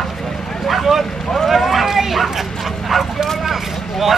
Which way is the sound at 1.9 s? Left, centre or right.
Centre.